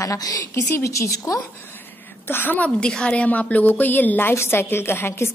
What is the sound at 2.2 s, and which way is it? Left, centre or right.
Speech, left.